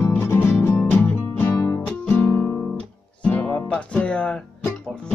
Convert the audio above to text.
Salgo a pasear por